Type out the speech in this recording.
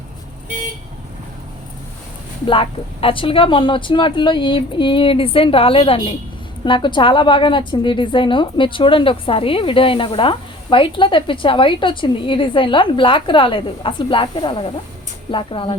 Black యాక్చువల్గా మొన్న వచ్చిన వాటిల్లో ఈ డిజైన్ రాలేదండి. నాకు చాలా బాగా నచ్చింది ఈ డిజైన్. మీరు చూడండి ఒకసారి వీడియో అయినా కూడా. వైట్లో తెప్పించా, వైట్ వచ్చింది ఈ డిజైన్లో, బ్లాక్ రాలేదు. అసలు బ్లాక్ రాలేదు కదా, బ్లాక్ రాలేదు.